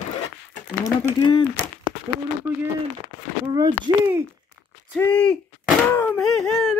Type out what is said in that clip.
Going up again. Going up again. For a G T. Boom! He hit it.